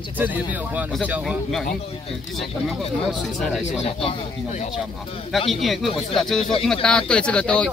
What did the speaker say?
这里没有花，我这没有，因为我们会水车来说嘛，到别的地方去浇嘛。那因为我知道，就是说，因为大家对这个都。